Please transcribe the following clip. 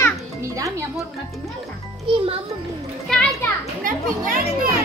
Mira, mi amor, una piñata. Sí, mamá. Una piñata.